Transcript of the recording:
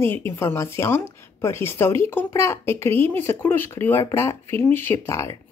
Informacion për historikun pra e krijimit se kur është krijuar pra filmi shqiptar.